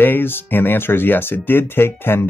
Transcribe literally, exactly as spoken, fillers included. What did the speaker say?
Days? And the answer is yes, it did take ten